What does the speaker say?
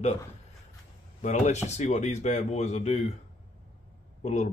Up. But I'll let you see what these bad boys will do with a little.